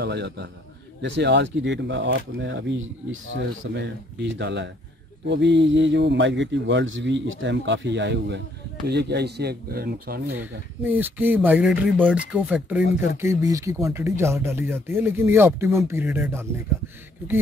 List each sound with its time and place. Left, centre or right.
0.0 s speech: right
10.4 s speech: centre
12.8 s speech: left
13.2 s speech: centre